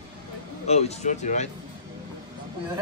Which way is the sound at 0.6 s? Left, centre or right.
Centre.